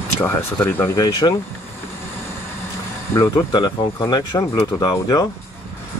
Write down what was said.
Trochę satellite navigation, Bluetooth, telephone connection, Bluetooth audio.